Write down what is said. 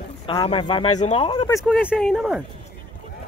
Ah, mas vai mais uma hora pra escurecer ainda, mano.